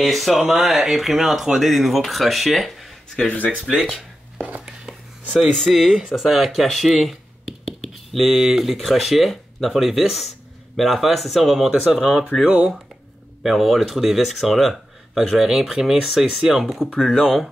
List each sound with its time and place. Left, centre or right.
0.0 s speech: centre
4.4 s speech: right
4.6 s a sound: centre
5.7 s speech: centre
12.4 s speech: right
13.4 s speech: centre